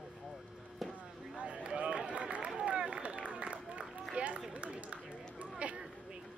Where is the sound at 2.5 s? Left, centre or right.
Right.